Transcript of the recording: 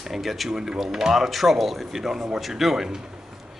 and get you into a lot of trouble if you don't know what you're doing.